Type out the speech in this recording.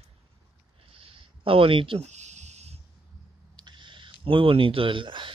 Está bonito. Muy bonito, ¿verdad?